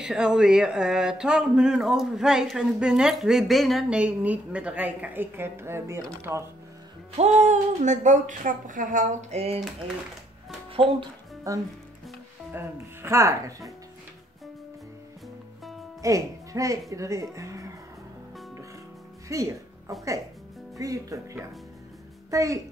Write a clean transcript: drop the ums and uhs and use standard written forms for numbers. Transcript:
Is alweer 12 minuten over 5 en ik ben net weer binnen. Nee, niet met de Rijka. Ik heb weer een tas vol met boodschappen gehaald en ik vond een scharenset. 1, 2, 3, 4. Oké, 4 stuks, ja. P.